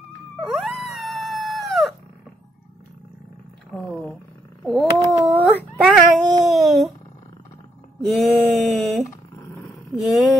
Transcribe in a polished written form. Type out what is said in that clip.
Oh. Oh, tangi. Ye. Ye.